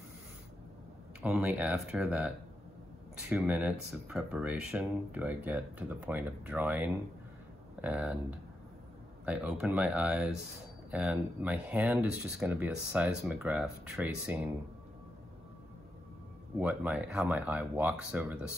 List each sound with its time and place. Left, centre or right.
1.2 s speech: centre
16.5 s speech: centre